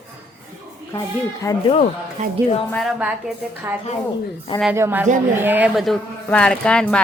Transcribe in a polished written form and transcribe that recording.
ખાધું. ખાધું? ખાધું. તો અમારા બા કે છે ખાધું. અને જો મારા મમ્મીએ બધું વાળકા.